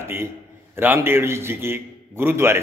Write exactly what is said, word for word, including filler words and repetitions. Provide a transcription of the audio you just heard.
रामदेव जी के गुरुद्वारे।